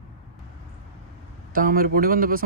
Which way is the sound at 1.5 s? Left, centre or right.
Right.